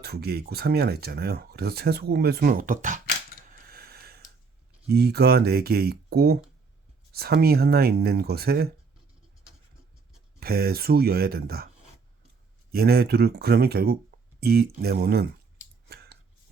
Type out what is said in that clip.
2개 있고 3이 하나 있잖아요. 그래서 최소 공배수는 어떻다? 2가 4개 있고 3이 하나 있는 것의 배수여야 된다. 얘네 둘을 그러면 결국 이 네모는